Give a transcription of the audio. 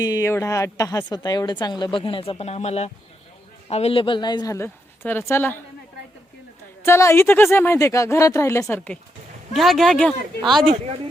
एवढा अट्टहास होता, एवढं चांगलं बघण्याचा, पण आम्हाला अवेलेबल नाही झालं. तर चला चला, इथं कसं आहे माहिती आहे का, घरात राहिल्यासारखे. घ्या घ्या घ्या आधी.